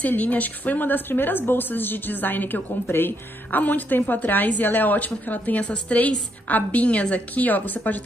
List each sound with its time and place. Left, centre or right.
0.0 s a woman's voice: left